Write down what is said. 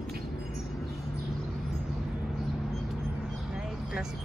Nay klase.